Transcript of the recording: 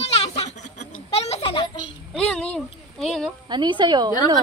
Lasa. Pero masarap. Ayun, ayun. Ayun, oh. Ano yung sa'yo? Ano?